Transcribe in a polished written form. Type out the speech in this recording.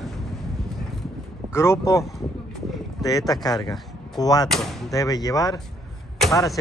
Grupo de esta carga, 4 debe llevar para